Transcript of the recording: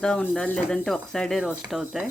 ఉండాలి, లేదంటే ఒక సైడే రోస్ట్ అవుతాయి.